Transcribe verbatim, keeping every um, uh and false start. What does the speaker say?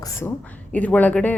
ಇದ್ರ ಒಳಗಡೆ.